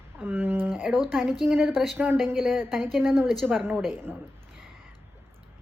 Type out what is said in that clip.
എടോ, തനിക്കിങ്ങനെ ഒരു പ്രശ്നം ഉണ്ടെങ്കിൽ തനിക്കെന്നെ ഒന്ന് വിളിച്ച് പറഞ്ഞുകൂടെ എന്നുള്ളത്.